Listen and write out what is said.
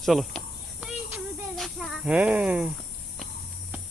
চলো। হ্যাঁ।